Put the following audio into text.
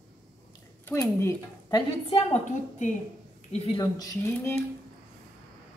Quindi tagliuzziamo tutti i filoncini.